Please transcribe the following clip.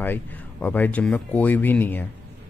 भाई। और भाई जिम में कोई भी नहीं है।